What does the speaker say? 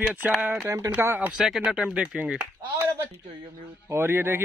अच्छा है अटेम्प्ट इनका। अब सेकंड अटेम्प्ट देखेंगे। और ये देखिए।